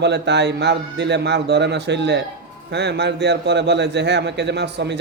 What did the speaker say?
বলে তাই, মার দিলে মার ধরে না শরীরে। হ্যাঁ, মার দেওয়ার পরে বলে যে হ্যাঁ আমাকে যে মারছো আমি।